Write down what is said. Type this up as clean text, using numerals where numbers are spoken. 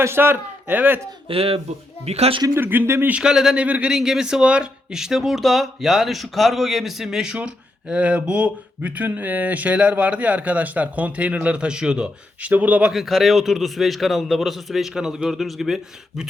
Arkadaşlar evet, birkaç gündür gündemi işgal eden Evergreen gemisi var. İşte burada, yani şu kargo gemisi meşhur. Bu bütün şeyler vardı ya arkadaşlar, konteynerları taşıyordu. İşte burada bakın karaya oturdu Süveyş kanalında. Burası Süveyş kanalı, gördüğünüz gibi. Bütün